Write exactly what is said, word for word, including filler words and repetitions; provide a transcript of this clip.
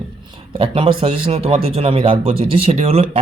তো এক নম্বর সাজেশনে তোমাদের জন্য আমি রাখবো যেটি, সেটি হলো।